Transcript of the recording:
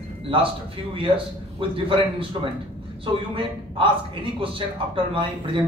Last few years with different instrument. So you may ask any question after my presentation.